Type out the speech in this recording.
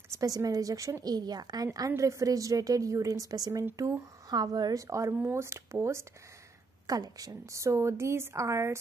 Specimen rejection area, and unrefrigerated urine specimen 2 hours or most post collection. So these are